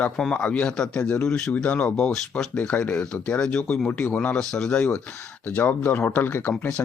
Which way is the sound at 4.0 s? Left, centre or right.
Left.